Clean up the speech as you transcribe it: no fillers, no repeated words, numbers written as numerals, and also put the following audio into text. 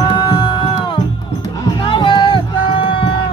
Naweza.